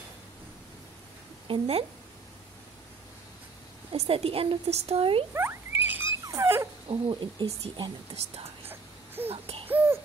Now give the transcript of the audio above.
And then? Is that the end of the story? Oh, it is the end of the story. Okay.